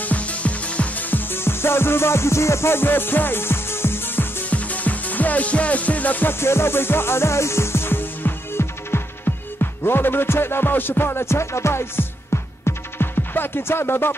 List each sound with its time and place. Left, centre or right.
0.0 s music: left
1.1 s music: left
4.5 s music: left
6.4 s music: left